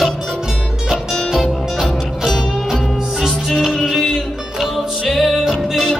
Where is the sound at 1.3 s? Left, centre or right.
Centre.